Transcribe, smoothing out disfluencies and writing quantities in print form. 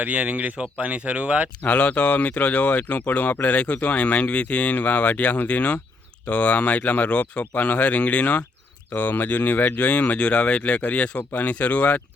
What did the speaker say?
કરીએ રીંગણી સોંપવાની શરૂઆત. હાલો તો મિત્રો, જોવો, એટલું પડું આપણે રાખ્યું હતું અહીં માંડવીથી વાઢિયા સુધીનું. તો આમાં એટલામાં રોપ સોંપવાનો છે રીંગણીનો. તો મજૂરની વાટ જોઈ, મજૂર આવે એટલે કરીએ સોંપવાની શરૂઆત.